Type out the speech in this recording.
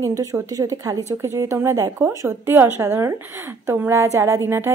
কিন্তু সত্যি সত্যি খালি চোখে যদি তোমরা দেখো সত্যি অসাধারণ। তোমরা যারা দিনহাটা